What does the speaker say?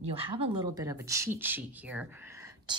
You'll have a little bit of a cheat sheet here.